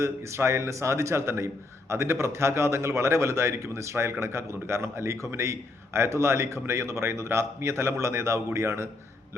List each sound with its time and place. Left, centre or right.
0.0 s a man's voice: right